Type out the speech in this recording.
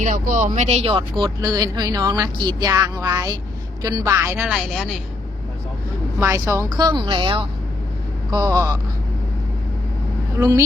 เราก็ไม่ได้หยอดกดเลยนะพี่น้องนะกรีดยางไว้ จนบ่ายเท่าไหร่แล้วเนี่ย บ่าย 2:30 บ่าย 2:30แล้ว ก็ ลุง